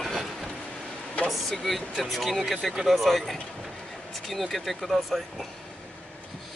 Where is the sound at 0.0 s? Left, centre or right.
Centre.